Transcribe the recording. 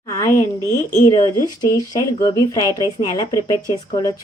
Hi అండి, ఈరోజు street style gobi fried రైస్ని ఎలా ప్రిపేర్ చేసుకోవాలో.